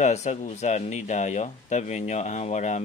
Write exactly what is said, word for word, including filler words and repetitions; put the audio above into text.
စကုစနိတာယောတပ္ပညောအဟံဝရာ။